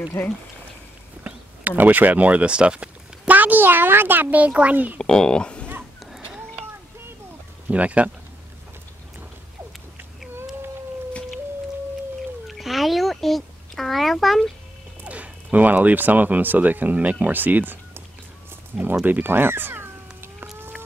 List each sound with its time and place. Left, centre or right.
0.2 s speech: left
1.2 s speech: right
4.9 s speech: centre
7.6 s speech: right
12.4 s a sound: centre
15.0 s speech: right
18.7 s speech: centre
19.0 s speech: right